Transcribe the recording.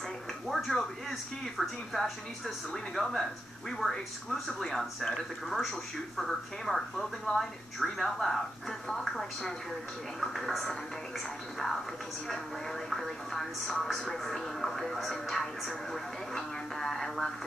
Wardrobe is key for teen fashionista Selena Gomez. We were exclusively on set at the commercial shoot for her Kmart clothing line, Dream Out Loud. The fall collection has really cute ankle boots that I'm very excited about because you can wear like really fun socks with the ankle boots and tights with it, and I love the